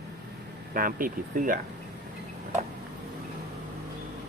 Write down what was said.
น้ำปีกผีเสื้อ